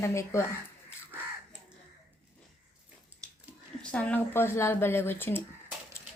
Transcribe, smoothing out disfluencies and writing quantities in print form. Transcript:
ఎక్కువ. సన్నగా పూసలాలు భలే వచ్చినాయి.